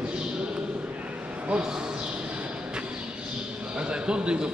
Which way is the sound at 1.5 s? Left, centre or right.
Right.